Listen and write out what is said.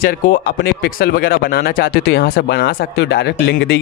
को अपने पिक्सल वगैरह बनाना चाहते हो तो यहाँ से बना सकते हो, डायरेक्ट लिंक दी।